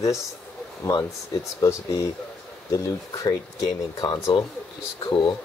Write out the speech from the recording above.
This month it's supposed to be the Loot Crate gaming console, which is cool.